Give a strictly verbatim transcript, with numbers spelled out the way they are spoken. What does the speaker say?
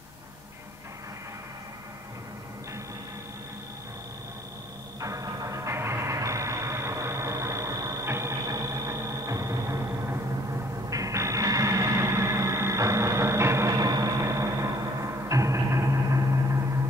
(no speech)